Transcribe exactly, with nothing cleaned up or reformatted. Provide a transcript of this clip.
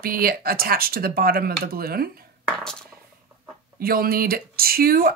be attached to the bottom of the balloon. You'll need two